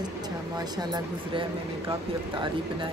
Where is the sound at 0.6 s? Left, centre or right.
Centre.